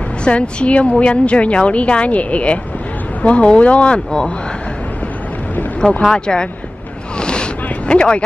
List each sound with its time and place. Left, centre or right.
0.2 s a woman's voice: left
5.9 s speech: centre
7.2 s boat: centre